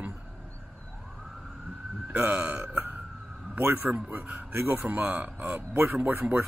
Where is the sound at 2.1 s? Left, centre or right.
Right.